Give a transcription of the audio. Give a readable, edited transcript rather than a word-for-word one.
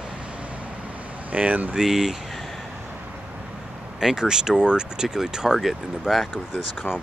And the anchor stores, particularly Target in the back of this